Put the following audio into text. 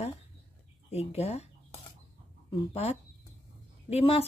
3, 4, 5.